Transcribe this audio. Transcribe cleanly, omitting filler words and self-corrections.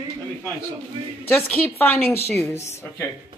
Let me find something. Maybe. Just keep finding shoes. Okay.